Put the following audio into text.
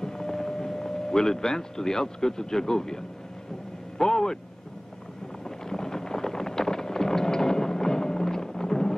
We'll advance to the outskirts of Gergovia. Forward!